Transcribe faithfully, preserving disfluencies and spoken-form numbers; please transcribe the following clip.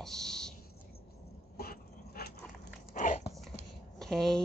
K.